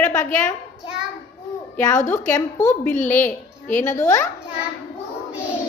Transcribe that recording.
ಭಾಗ್ಯ? ಯಾವುದು? ಕೆಂಪು ಬಿಲ್ಲೆ. ಏನದು?